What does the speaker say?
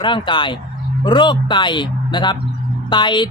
ร่างกาย โรคไตนะครับ ไต